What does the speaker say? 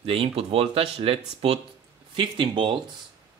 The input voltage, let's put 15 volts.